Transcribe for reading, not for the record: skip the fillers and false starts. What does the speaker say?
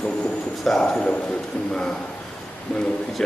ทุกภพทุกชาติที่เราเกิดขึ้นมา เมื่อเราพิจ